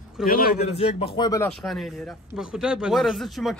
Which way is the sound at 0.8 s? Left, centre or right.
Left.